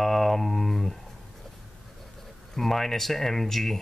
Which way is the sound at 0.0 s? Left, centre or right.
Centre.